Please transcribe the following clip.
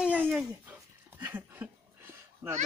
Ай-яй-яй. Надо.